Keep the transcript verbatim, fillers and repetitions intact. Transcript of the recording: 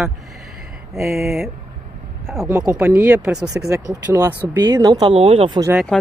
É, alguma companhia, para se você quiser continuar a subir. Não tá longe, ela já é quase.